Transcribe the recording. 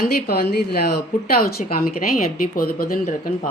வந்து இப்போ வந்து இதில் புட்டா வச்சு காமிக்கிறேன், எப்படி பொது பொதுன்னு இருக்குன்னு.